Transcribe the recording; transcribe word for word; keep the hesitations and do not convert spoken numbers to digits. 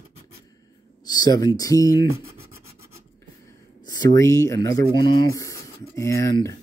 seventeen, three, another one off, and